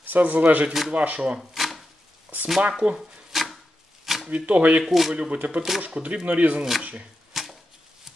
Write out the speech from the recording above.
Все залежить від вашого смаку, від того, яку ви любите петрушку, дрібно різану чи